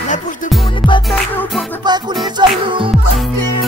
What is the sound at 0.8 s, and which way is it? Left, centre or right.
Music, left.